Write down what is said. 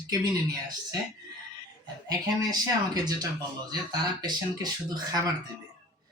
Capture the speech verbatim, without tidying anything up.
কেবিনে নিয়ে আসছে। এখানে এসে আমাকে যেটা বললো যে তারা পেশেন্টকে শুধু খাবার দেবে।